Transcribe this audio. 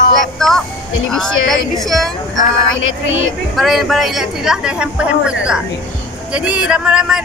Laptop, Television, barang elektrik, barang-barang elektrik lah dan hamper-hamper juga. Jadi ramai-ramai.